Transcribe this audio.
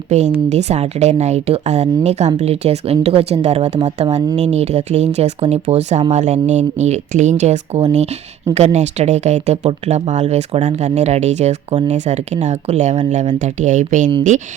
అయిపోయింది Saturday night. అవన్నీ complete చేసుకుని ఇంటికి వచ్చిన తర్వాత మొత్తం అన్నీ నీట్గా క్లీన్ చేసుకుని, పూజ సామాన్లు అన్నీ క్లీన్ చేసుకొని, ఇంకా నెక్స్ట్ డేకి అయితే పుట్ల పాలు వేసుకోవడానికి అన్నీ రెడీ చేసుకునేసరికి నాకు 11, 11:30 అయిపోయింది.